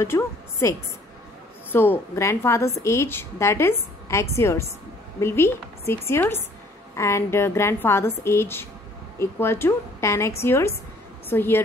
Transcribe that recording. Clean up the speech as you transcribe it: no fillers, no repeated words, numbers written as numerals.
To 6. So grandfather's age, that is x years, will be 6 years, and grandfather's age equal to 10x years. So here.